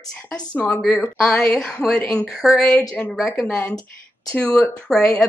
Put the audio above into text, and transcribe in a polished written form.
A small group. I would encourage and recommend to pray.